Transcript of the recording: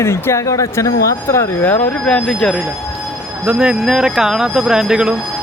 എനിക്കാകെ അവിടെ H&M മാത്രം അറിയൂ, വേറെ ഒരു ബ്രാൻഡും എനിക്കറിയില്ല. ഇതൊന്നും ഇന്നേ വരെ കാണാത്ത ബ്രാൻഡുകളും.